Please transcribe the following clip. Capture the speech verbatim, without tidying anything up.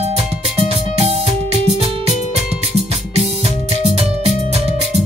(no speech)